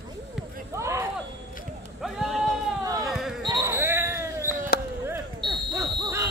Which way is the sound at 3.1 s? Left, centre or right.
Centre.